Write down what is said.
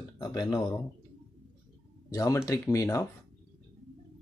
அப்போ என்ன வரும்? Geometric mean of.